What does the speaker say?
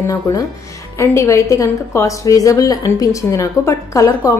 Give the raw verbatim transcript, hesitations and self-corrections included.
కూడా. అండ్ ఇవైతే కనుక కాస్ట్ రీజనబుల్ అనిపించింది నాకు, బట్ కలర్.